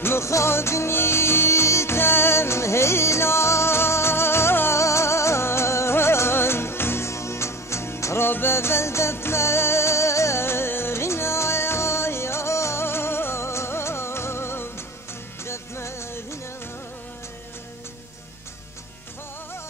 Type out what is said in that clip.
Mixabinî tem hêlan Rabe vel def merina. Def merina.